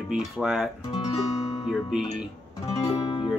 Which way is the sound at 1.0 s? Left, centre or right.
Centre.